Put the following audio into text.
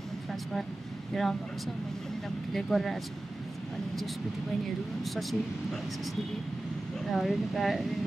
फ्रान्समा लिएर आउनुभएको छ। मैले पनि राम्रो खेलेर गरिरहेको छु। अनि जसप्रीति बहिनीहरू, शशि दिदी, रेणुका।